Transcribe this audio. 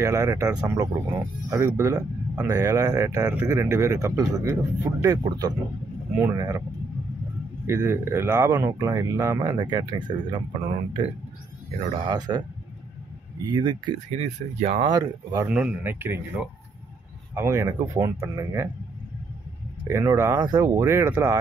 7000 8000 சம்பளம் கொடுக்கணும். அதுக்கு பதிலாக அந்த 7000 8000த்துக்கு 2 பேர் கப்புள்ஸுக்கு ஃபுட்டே கொடுத்துடணும் 3 நேரம். இது லாப நோக்கெலாம் இல்லாமல் அந்த கேட்ரிங் சர்வீஸ்லாம் பண்ணணுன்ட்டு என்னோடய ஆசை. இதுக்கு சீனியர்ஸ் யார் வரணும்னு நினைக்கிறீங்களோ அவங்க எனக்கு ஃபோன் பண்ணுங்கள். என்னோடய ஆசை ஒரே இடத்துல.